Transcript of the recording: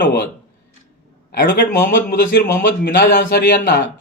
90. Advocate Mohammed मुदसीर Mohammed Minaj Ansari यांना.